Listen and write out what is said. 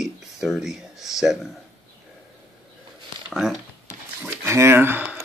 37. Alright, right here.